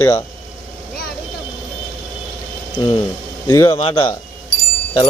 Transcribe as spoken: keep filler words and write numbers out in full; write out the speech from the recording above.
ఇదిగో మాట.